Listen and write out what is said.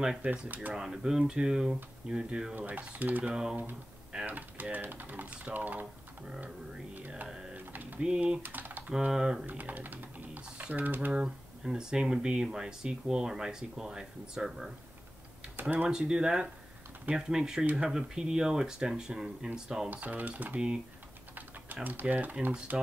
Like this, if you're on Ubuntu, you would do like sudo apt-get install MariaDB, MariaDB server, and the same would be MySQL or MySQL-server. So then once you do that, you have to make sure you have the PDO extension installed. So this would be apt-get install.